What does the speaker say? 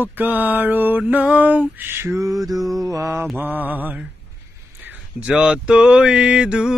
কারো নও শুধু আমার, যতই।